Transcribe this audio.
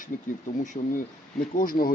Тому що не кожного.